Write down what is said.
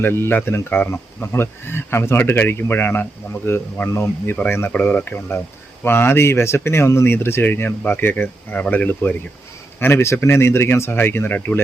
എല്ലാത്തിനും കാരണം. നമ്മൾ അമിതമായിട്ട് കഴിക്കുമ്പോഴാണ് നമുക്ക് വണ്ണവും ഈ പറയുന്ന കുടവയറൊക്കെ ഉണ്ടാകും. അപ്പോൾ ആദ്യം ഈ വിശപ്പിനെ ഒന്ന് നിയന്ത്രിച്ച് കഴിഞ്ഞാൽ ബാക്കിയൊക്കെ വളരെ എളുപ്പമായിരിക്കും. അങ്ങനെ വിശപ്പിനെ നിയന്ത്രിക്കാൻ സഹായിക്കുന്ന ഒരു അടിപൊളി.